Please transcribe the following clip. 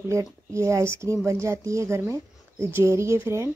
ये आइसक्रीम बन जाती है घर में। जेरी है फ्रेंड।